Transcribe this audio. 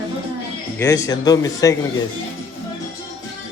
ഗേഷ് എന്തോ മിസ്സായിക്കണ് ഗേഷ്.